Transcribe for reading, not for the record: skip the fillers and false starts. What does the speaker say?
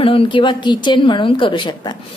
म्हणून किंवा किचन म्हणून करू शकता.